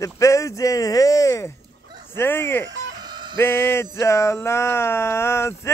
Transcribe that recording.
The food's in here. Sing it. Been so long.